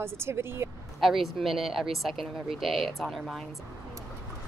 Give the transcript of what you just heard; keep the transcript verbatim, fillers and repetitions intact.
Positivity. Every minute, every second of every day, it's on our minds.